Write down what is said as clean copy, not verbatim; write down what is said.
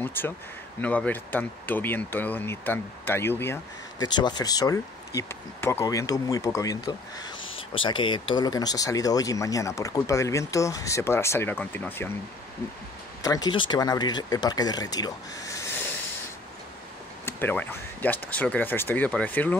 Mucho, no va a haber tanto viento ni tanta lluvia. De hecho, va a hacer sol y poco viento, muy poco viento. O sea que todo lo que nos ha salido hoy y mañana por culpa del viento se podrá salir a continuación. Tranquilos que van a abrir el Parque de Retiro. Pero bueno, ya está. Solo quería hacer este vídeo para decirlo.